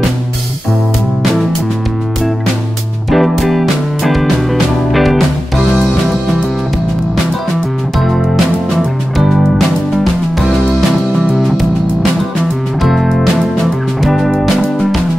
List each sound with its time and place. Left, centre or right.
3.1 s music: centre
9.1 s music: centre
11.3 s music: centre